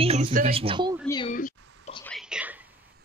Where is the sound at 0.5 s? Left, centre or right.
Right.